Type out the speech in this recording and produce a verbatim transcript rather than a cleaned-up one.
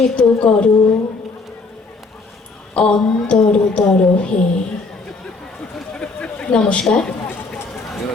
করো অন্তর হে। নমস্কার।